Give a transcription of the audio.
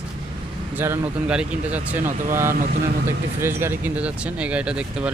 যারা নতুন গাড়ি কিনতে যাচ্ছেন অথবা নতুনের মতো একটি ফ্রেশ গাড়ি কিনতে যাচ্ছেন, এই গাড়িটা দেখতে পারেন।